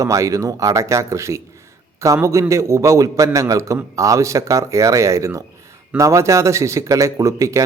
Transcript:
മായിരുന്നു അടയ്ക്ക കൃഷി. കമുകിന്റെ ഉപ ഉൽപ്പന്നങ്ങൾക്കും ആവശ്യക്കാർ ഏറെയായിരുന്നു. നവജാത ശിശുക്കളെ കുളിപ്പിക്കാൻ.